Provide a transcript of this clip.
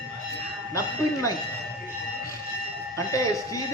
నప్పిన్నై అంటే.